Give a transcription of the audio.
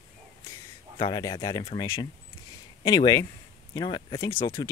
Thought I'd add that information. Anyway, you know what? I think it's a little too